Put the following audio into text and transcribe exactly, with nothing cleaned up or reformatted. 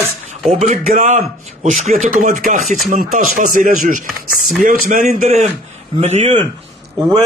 وبالغرام. وشكون يعطيكم هاد Cartier ثمنطاش فاصلة جوج، ستمية وثمانين درهم، مليون.